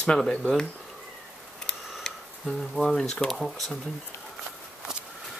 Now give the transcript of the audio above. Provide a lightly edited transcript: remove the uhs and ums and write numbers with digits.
Smell a bit burnt. The wiring's got hot or something.